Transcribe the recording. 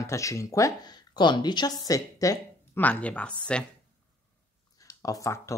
45 con 17 maglie basse. Ho fatto.